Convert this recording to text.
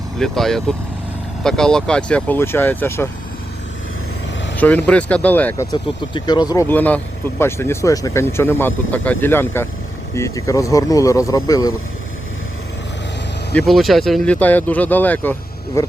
Літає. Тут така локація виходить, що він бризка далеко. Це тут тільки розроблено, тут, бачите, ні соняшника, нічого нема, тут така ділянка, її тільки розгорнули, розробили. І виходить, він літає дуже далеко.